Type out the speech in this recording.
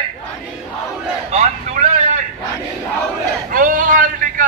බන්දුලයයි රෝහල් ටික.